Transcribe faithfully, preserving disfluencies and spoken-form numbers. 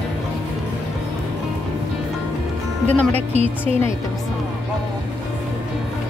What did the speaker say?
ഇത് നമ്മുടെ key chain items ആണ്.